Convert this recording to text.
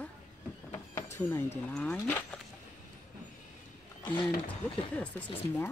$2.99. And look at this. This is